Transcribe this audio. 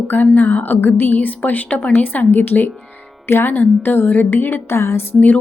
लोकांना अगदी स्पष्टपणे सांगितले. त्यानंतर 1.5 तास.